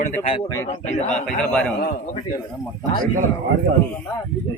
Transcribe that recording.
పైసలు బాగానే ఉంది.